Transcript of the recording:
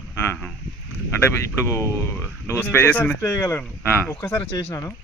ఆహా. అంటే ఇప్పుడు నువ్వు స్ప్రే చేసింది? స్ప్రే చేయగలను. ఒక్కసారి చేసినాను.